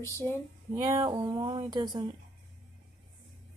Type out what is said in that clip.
Yeah, well, Mommy doesn't.